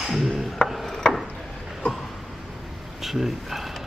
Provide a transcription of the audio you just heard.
T.